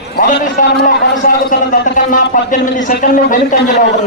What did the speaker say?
మొదటి స్థానంలో కొనసాగుతున్న జత కన్నా 18 సెకండ్లు వెనుకంజలో.